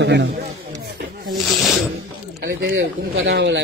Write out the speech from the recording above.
খালি দেখে কোনো কথা হবে।